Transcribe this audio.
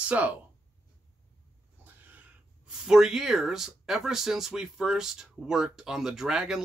So, for years, ever since we first worked on the Dragon